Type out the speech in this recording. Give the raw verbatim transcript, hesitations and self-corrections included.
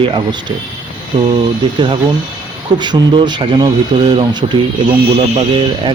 আগস্টে। তো দেখতে থাকুন, খুব সুন্দর সাজানো ভিতরের অংশটি এবং গোলাপবাগের এক।